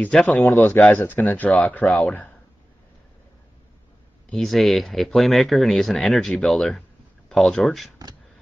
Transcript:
He's definitely one of those guys that's going to draw a crowd. He's a playmaker and he's an energy builder. Paul George.